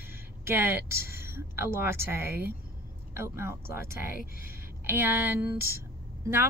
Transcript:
Get a latte, oat milk latte, and now.